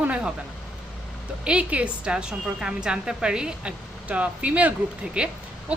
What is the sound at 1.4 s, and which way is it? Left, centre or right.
A woman's voice, centre.